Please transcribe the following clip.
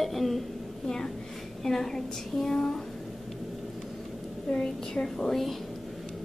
And yeah, and on her tail, very carefully.